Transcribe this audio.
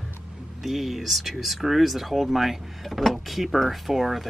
These two screws that hold my little keeper for the